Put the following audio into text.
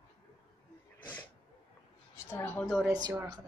Şu tarafa doğru esiyor arkadaşlar.